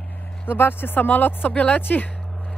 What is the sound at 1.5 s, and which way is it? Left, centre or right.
Speech, left.